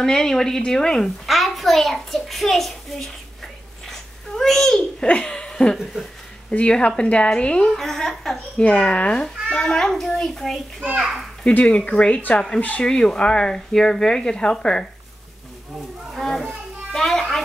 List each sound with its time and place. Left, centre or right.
0.0 s speech: centre
1.2 s a child's voice: centre
3.8 s babbling: centre
5.0 s a woman's voice: centre
7.7 s speech: centre
8.5 s speech: left
11.5 s a woman's voice: left
12.8 s speech: centre
16.2 s a child's voice: centre
16.9 s music: centre